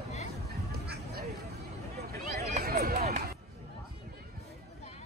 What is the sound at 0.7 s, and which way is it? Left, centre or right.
Duck, right.